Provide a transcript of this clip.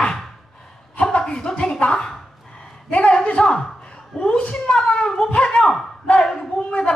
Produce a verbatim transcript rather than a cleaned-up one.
한 바퀴 돌 테니까 내가 여기서 오십만 원을 못 팔면 나 여기 못 매달아.